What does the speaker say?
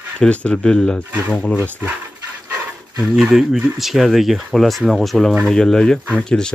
Kelishtirib beriladi, telefon qilaverasizlar. Endi uyda ichkaridagi bolasi bilan qo'shib olaman deganlarga uni kelishadi.